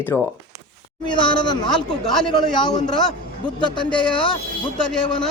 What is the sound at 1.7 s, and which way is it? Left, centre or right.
Speech, centre.